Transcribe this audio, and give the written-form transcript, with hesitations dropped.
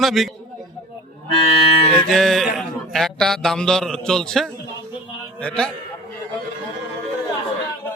না। এই যে একটা দাম দর চলছে এটা।